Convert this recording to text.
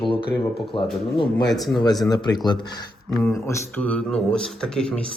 Було криво покладено. Ну, мається на увазі, наприклад, ось тут, ну, ось в таких місцях.